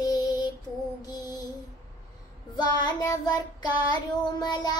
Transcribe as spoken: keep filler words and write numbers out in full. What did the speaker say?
പൂകി. വാനവർക്കാരോമല.